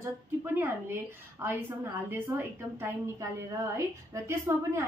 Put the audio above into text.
जति पनि हामीले अहिलेसम्म हाल्दैछौँ एकदम टाइम निकालेर है, र त्यसमा पनि।